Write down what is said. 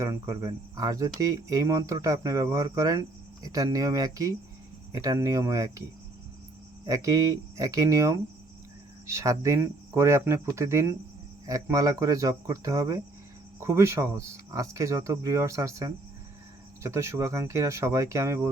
করবেন। আর যদি এই মন্ত্রটা আপনি ব্যবহার করেন, এটার নিয়ম একই, এটার নিয়মও একই, একই একই নিয়ম। 7 দিন করে আপনি প্রতিদিন এক মালা করে জপ করতে হবে। খুবই সহজ। আজকে যত ভিউয়ার্স আছেন, যত শুভাকাঙ্ক্ষীরা, সবাইকে আমি।